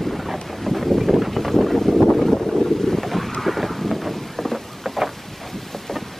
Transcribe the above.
(no speech)